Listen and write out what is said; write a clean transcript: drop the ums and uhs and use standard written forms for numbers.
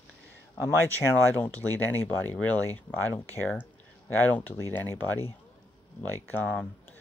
On my channel, I don't delete anybody, really. I don't care. I don't delete anybody. Like,